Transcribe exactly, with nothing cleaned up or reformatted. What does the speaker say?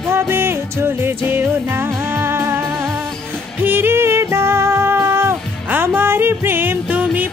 ভাবে চলে যেও না, ফিরিয়ে দাও আমারই প্রেম তুমি।